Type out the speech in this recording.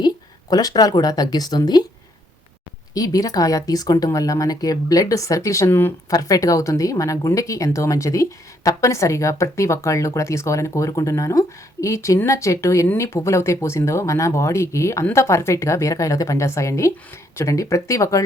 Cholesterol కూడా తగ్గిస్తుంది. ఈ బీరకాయ తీసుకుంటం వల్ల మనకి బ్లడ్ సర్క్యులేషన్ పర్ఫెక్ట్గా అవుతుంది. మన గుండెకి ఎంతో మంచిది. తప్పనిసరిగా ప్రతి ఒక్కళ్ళు కూడా తీసుకోవాలని కోరుకుంటున్నాను. ఈ చిన్న చెట్టు ఎన్ని పువ్వులు అయితే పూసిందో మన బాడీకి అంత పర్ఫెక్ట్గా బీరకాయలు అయితే పనిచేస్తాయండి. చూడండి, ప్రతి ఒక్కళ్ళు.